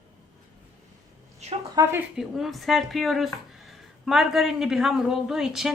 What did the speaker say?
Çok hafif bir un serpiyoruz. Margarinli bir hamur olduğu için.